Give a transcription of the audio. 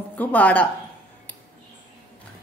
നമുക്ക് പാടാം.